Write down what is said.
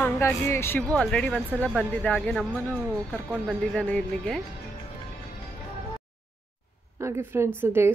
ಹಂಗಾಗಿ ಶಿವು ಆಲ್ರೆಡಿ ಒಂದ್ಸಲ ಬಂದಿದ್ದ, ಹಾಗೆ ನಮ್ಮನ್ನು ಕರ್ಕೊಂಡು ಬಂದಿದ್ದಾನೆ ಇಲ್ಲಿಗೆ. ಹಾಗೆ ಫ್ರೆಂಡ್ಸ್.